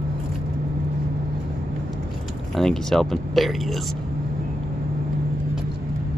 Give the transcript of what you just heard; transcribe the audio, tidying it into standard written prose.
I think he's helping. There he is.